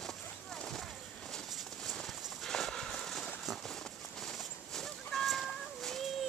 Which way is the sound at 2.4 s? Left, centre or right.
Centre.